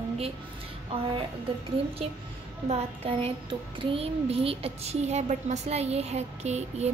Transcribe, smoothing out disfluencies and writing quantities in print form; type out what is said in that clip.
और अगर क्रीम की बात करें तो क्रीम भी अच्छी है, बट मसला ये है कि ये।